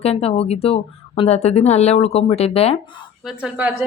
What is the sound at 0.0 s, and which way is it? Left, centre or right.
Speech, left.